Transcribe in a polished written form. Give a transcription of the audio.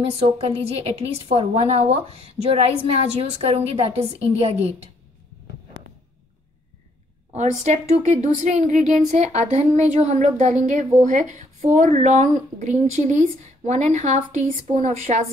में सोक कर लीजिए at least for 1 our. जो राइस मैं आज यूज़ करूंगी that is India gate. और स्टेप 2 के दूसरे इंग्रेडिएंट्स है अधन में जो हम लोग डालेंगे वो है 4 long green chillies, 1.5 teaspoon of.